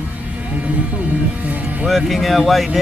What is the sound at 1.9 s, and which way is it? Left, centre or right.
Speech, centre.